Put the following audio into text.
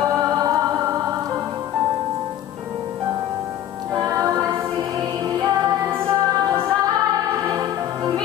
Now I see the answer was hiding.